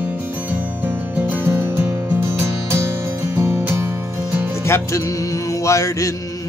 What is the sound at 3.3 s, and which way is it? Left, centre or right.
Music, right.